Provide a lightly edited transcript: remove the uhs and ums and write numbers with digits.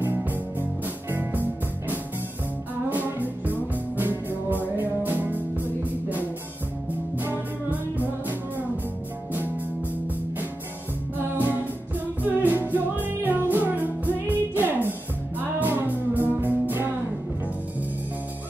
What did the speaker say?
I wanna jump for joy, I wanna play dead. I wanna run, run, run. I wanna jump for joy, I wanna play dead. I wanna run, run, run.